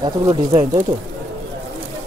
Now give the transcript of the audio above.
এতগুলো ডিজাইন, তাই তো?